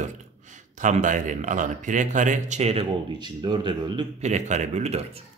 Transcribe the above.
4. Tam dairenin alanı pi r kare, çeyrek olduğu için 4'e böldük. Pi r kare bölü 4.